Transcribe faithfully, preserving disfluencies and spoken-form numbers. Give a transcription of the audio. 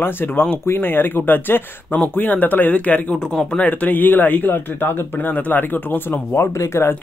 சரி வாங்க, குயினை இறக்கி விட்டாச்சு. நம்ம குயின் அந்த இடத்துல எதுக்கு இறக்கி விட்டுருக்கோம் அப்படின்னா எடுத்தோன்னே ஈகிளா ஈகிள் ஆர்ச்சரி டார்கெட் பண்ணி தான் அந்த இடத்துல இறக்கி விட்டுருக்கோம். ஸோ நம்ம வால் பிரேக்கர்.